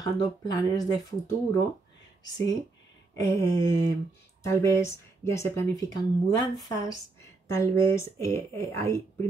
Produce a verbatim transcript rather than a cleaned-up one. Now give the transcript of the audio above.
Planes de futuro, ¿sí? Eh, tal vez ya se planifican mudanzas, tal vez eh, eh, hay